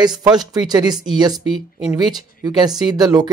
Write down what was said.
Guys, first feature is ESP, in which you can see the location.